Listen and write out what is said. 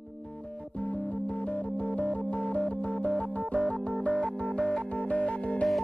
(no speech)